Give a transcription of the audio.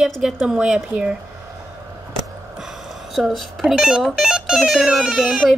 You have to get them way up here. So it's pretty cool. Like I said, I'll have a gameplay